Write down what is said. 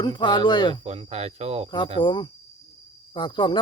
นพารวย ฝนพาโชค ครับผม ฝากช่อง